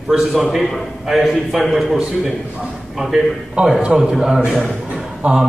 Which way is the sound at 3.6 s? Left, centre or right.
Centre.